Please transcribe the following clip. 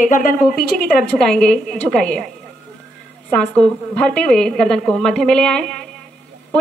गर्दन को पीछे की तरफ झुकाएंगे, झुकाइए। सांस को भरते हुए गर्दन को मध्य में ले आए।